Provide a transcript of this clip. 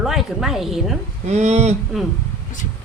ลอยขึ้นมาให้เห็น อืม อืม